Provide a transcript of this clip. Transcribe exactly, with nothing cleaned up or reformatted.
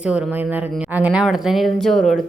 ചോറുമായി നിറഞ്ഞു. അങ്ങനെ അവിടെ തന്നെ ഇരുന്ന് ചോറ് കൊടുത്തു.